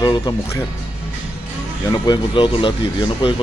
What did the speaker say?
Otra mujer, ya no puede encontrar otro latir, ya no puede.